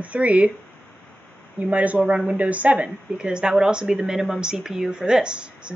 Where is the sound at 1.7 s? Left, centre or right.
Right.